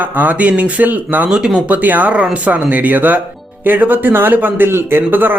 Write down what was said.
ആദ്യ ഇന്നിംഗ്സിൽ 436 റൺസാണ് നേടിയത്. 74 പന്തിൽ 80.